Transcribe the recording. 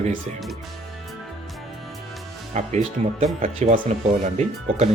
వేసేయండి. ఆ పేస్ట్ మొత్తం పచ్చివాసన పోవాలండి. ఒక